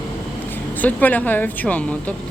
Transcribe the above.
Суть полягає в чому? Тобто.